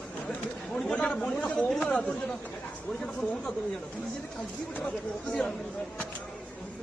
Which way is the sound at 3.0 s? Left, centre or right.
Centre.